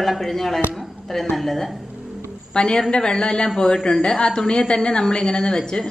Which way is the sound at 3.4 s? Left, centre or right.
Centre.